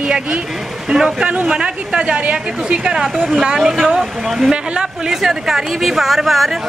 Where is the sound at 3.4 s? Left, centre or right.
Centre.